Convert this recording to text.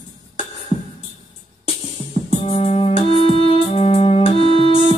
(no speech)